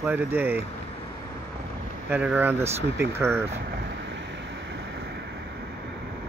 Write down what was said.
Light of day, headed around the sweeping curve.